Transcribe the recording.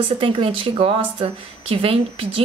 Você tem cliente que gosta, que vem pedindo.